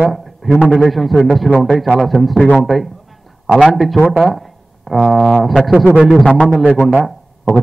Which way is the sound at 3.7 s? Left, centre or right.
Centre.